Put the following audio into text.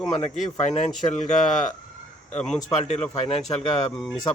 మనకి ఫైనాన్షియల్గా మున్సిపాలిటీలో ఫైనాన్షియల్గా.